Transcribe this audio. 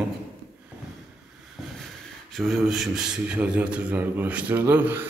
Gördüyünüz kimi istilik radiatorları quraşdırılıb.